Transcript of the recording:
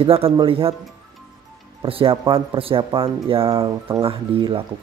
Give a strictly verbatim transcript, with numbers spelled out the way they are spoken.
Kita akan melihat persiapan-persiapan yang tengah dilakukan.